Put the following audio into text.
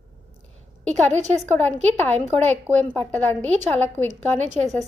ఈ కర్రీ చేసుకోవడానికి టైం కూడా ఎక్కువ ఏం పట్టదండి, చాలా క్విక్గానే.